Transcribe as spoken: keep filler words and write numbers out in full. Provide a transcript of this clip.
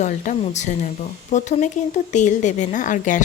জলটা মুছে নেব। প্রথমে কিন্তু তেল দেবে না, আর গ্যাস।